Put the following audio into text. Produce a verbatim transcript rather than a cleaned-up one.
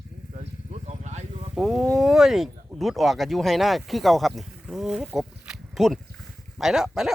รุดออกหลายอยู่ครับ โอ้ยดุดออกกันอยู่ให้หน้าคือเก่าครับนี่นี่กบพุ่น ไปแล้วไปแล้ว